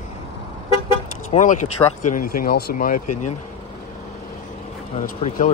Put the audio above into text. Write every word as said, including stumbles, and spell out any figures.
It's more like a truck than anything else, in my opinion. And it's pretty killer.